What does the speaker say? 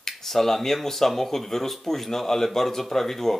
Salamiemu samochód wyrósł późno, ale bardzo prawidłowo.